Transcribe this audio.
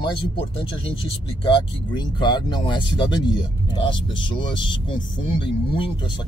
Mais importante a gente explicar que Green Card não é cidadania, tá? As pessoas confundem muito essa